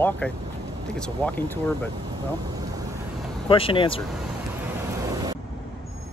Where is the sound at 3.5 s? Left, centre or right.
Centre.